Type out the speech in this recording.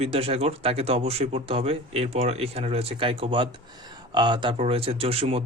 বিদ্যাসাগর, তাকে তো অবশ্যই পড়তে হবে। এরপর এখানে রয়েছে কাইকোবাদ, তারপর রয়েছে জসীম।